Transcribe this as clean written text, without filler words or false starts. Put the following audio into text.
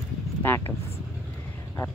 Back of our